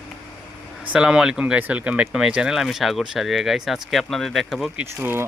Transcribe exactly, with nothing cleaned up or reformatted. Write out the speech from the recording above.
আসসালামু আলাইকুম guys, welcome back to my channel. আমি সাগর সারিয়া। গাইস, আজকে আপনাদের দেখাবো কিছু।